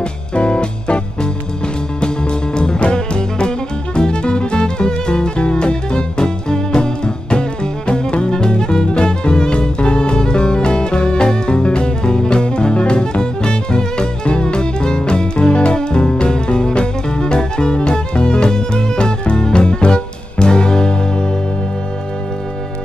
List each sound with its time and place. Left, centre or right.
0.3 s music: left